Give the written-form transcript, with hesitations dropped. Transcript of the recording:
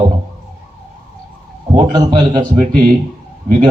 ఉన్నాం. కోట్ల రూపాయలు ఖర్చు పెట్టి విగ్రహం.